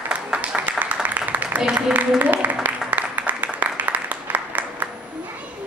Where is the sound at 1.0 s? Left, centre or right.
Right.